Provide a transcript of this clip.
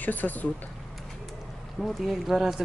Еще сосуд. Ну вот я их два раза.